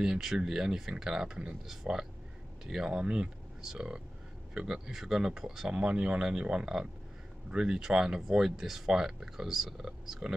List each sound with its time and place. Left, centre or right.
0.0 s speech: centre